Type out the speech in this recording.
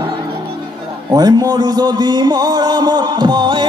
ঐ মৰো যদি মৰমত মই।